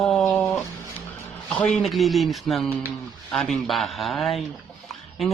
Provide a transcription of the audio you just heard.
Ako'y naglilinis ng aming bahay.